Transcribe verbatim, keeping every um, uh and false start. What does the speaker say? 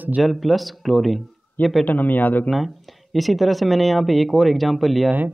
जल plus chlorine, ये pattern हमें याद रखना है। इसी तरह से मैंने यहाँ पे एक और एग्जाम्पल लिया है।